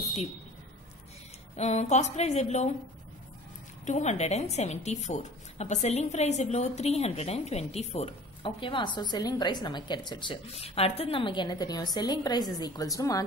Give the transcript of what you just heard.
50. Cost price எவ்வளோ? 274. அப்போ selling price எவ்வளோ? 324. ஓகேவா? So selling price நமக்கு கிடைச்சிருச்சு. அடுத்தது நமக்கு என்ன தெரியும்? Selling price is equals to